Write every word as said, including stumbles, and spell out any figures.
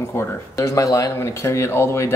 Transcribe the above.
Quarter. There's my line. I'm gonna carry it all the way down.